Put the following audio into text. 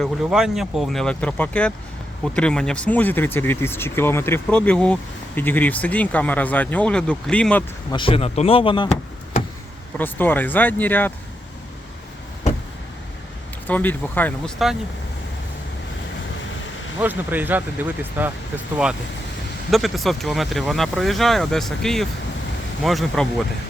Регулювання, повний електропакет, утримання в смузі, 32 тисячі кілометрів пробігу, підігрів сидінь, камера заднього огляду, клімат, машина тонована, просторий задній ряд. Автомобіль в охайному стані. Можна приїжджати, дивитись та тестувати. До 500 км вона проїжджає, Одеса, Київ, можна пробувати.